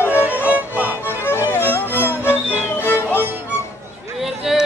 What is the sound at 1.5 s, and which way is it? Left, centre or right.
Music, left.